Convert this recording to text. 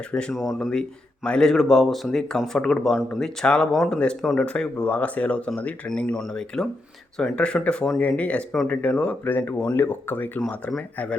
Suspension బాగుంటుంది, mileage కూడా బాగా వస్తుంది, కంఫర్ట్ కూడా బాగుంటుంది, చాలా బాగుంటుంది. SP 125 ఇప్పుడు బాగా సేల్ అవుతున్నది, ట్రెండింగ్లో ఉన్న vehicle. So interest ఉంటే ఫోన్ చేయండి. SP 120లో present only ఒక్క వెహికల్ మాత్రమే అవైలబుల్.